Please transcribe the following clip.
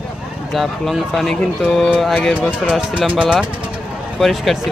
জাফলং পানি কিন্তু আগের বছর আসছিলাম বালা পরিষ্কার ছিল।